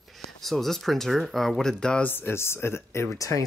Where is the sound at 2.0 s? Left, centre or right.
Left.